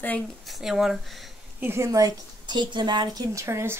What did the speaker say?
Thing, if they want to, you can like take the mannequin, turn his